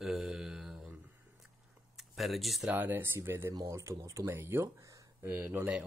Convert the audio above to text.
Per registrare si vede molto molto meglio. Non è